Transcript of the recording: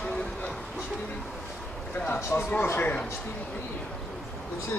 Так, послушаем. 4-3.